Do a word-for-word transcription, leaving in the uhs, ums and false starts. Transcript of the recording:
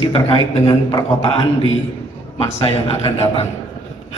Terkait dengan perkotaan di masa yang akan datang.